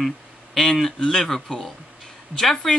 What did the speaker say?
In Liverpool. Jeffrey